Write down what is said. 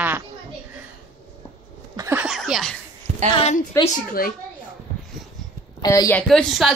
Yeah. And basically, yeah, go subscribe.